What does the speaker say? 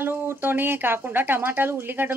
టమాటాలుతోనే కాకుండా టమాటాలు, ఉల్లిగడ్డలు.